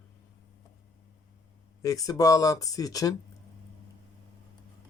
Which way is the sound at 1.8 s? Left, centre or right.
Centre.